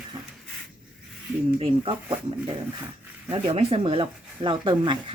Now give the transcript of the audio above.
ค่ะ ริมริมก็กดเหมือนเดิมค่ะ แล้วเดี๋ยวไม่เสมอเราเติมใหม่ค่ะ